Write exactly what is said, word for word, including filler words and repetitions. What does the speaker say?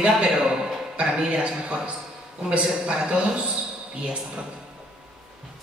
Pero para mí de las mejores. Un beso para todos y hasta pronto.